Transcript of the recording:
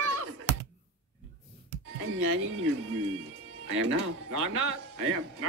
I'm not in your room. I am now. No, I'm not. I am.